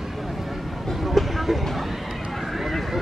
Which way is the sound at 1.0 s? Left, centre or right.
Centre.